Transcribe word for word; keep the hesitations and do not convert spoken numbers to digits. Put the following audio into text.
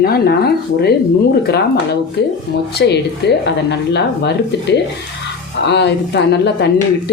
நான் ஒரு நூறு கிராம் அளவுக்கு மொச்சை எடுத்து அதை நல்லா வறுத்துட்டு, இது த நல்லா தண்ணி விட்டு.